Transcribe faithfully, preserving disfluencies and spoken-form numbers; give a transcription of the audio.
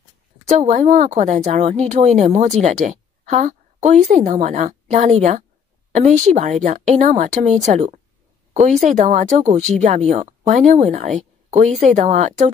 ကျုပ်ဝိုင်းဝါခေါ်တန်ကြတော့နှီးထိုးရင်းနဲ့မော့ကြည့်လိုက်တယ်။ဟာကိုကြီးစိတ်တောင်းပါလားလာလေဗျာ။အမေရှိပါတယ်ဗျအိမ်နောက်မှာထမင်းချက်လို့ကိုကြီးစိတ်တောင်းကကျုပ်ကိုရီပြပြီးတော့ဝိုင်းထဲဝင်လာတယ်။ကိုကြီးစိတ်တောင်းကကျုပ်